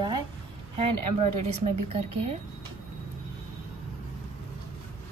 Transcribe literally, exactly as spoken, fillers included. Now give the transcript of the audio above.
है, hand embroidery इसमें भी करके है।